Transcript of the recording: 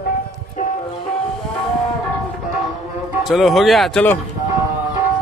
चलो हो गया, चलो।